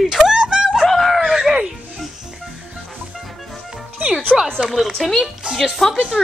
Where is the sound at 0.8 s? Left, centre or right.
Centre.